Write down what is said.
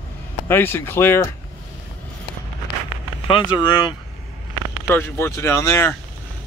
Nice and clear. Tons of room. Charging ports are down there.